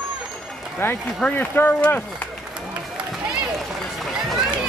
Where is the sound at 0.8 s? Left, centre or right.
Left.